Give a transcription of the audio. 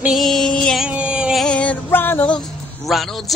Me and Ronald. Ronald.